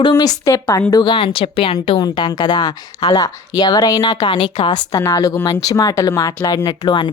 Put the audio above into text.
కుడుమిస్తే పండుగ అని చెప్పి అంటూ ఉంటాం కదా, అలా ఎవరైనా కానీ కాస్త నాలుగు మంచి మాటలు మాట్లాడినట్లు.